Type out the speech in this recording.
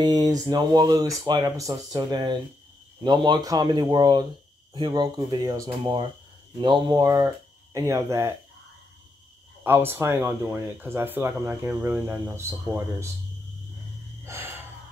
Means no more Lily Squad episodes till then. No more Comedy World Hiroku videos, no more. No more any of that. I was planning on doing it because I feel like I'm not getting really not enough supporters.